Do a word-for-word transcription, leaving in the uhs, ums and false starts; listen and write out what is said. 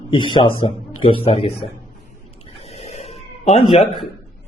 İfşası göstergesi. Ancak